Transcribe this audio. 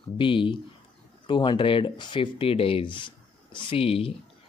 B, 250 days. C.